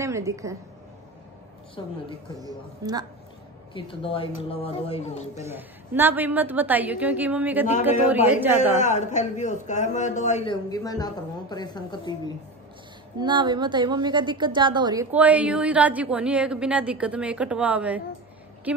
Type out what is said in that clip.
में दिखे। सब ने दिक्कत दी ना। कि तो दवाई मतलब दवाई लूंगी पहले। ना भाई मत बताइयो, क्योंकि मम्मी का दिक्कत हो रही है ज्यादा। हार्ट फेल भी उसका है, मैं दवाई लूंगी, मैं ना करूँ ऑपरेशन कती भी। ना भाई मत आइयो, मम्मी का दिक्कत ज्यादा हो रही है। कोई यूं ही राजी को नहीं है बिना दिक्कत में कटवा में। कि।